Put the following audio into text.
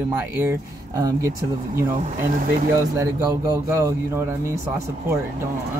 In my ear, get to the, you know, end of videos, let it go, go, go. You know what I mean? So I support. Don't.